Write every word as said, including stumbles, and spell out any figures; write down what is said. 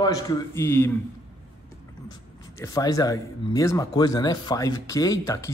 Lógico, e faz a mesma coisa, né? cinco K, tá aqui.